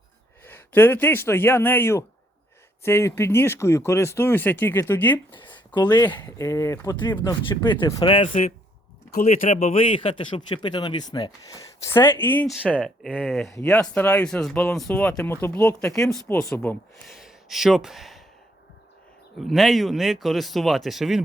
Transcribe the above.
Теоретично я нею, цією підніжкою, користуюся тільки тоді, коли потрібно вчепити фрези, коли треба виїхати, щоб вчепити навісне. Все інше я стараюся збалансувати мотоблок таким способом, щоб нею не користуватися, щоб він